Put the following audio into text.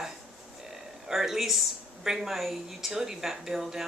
Or at least bring my utility bill down.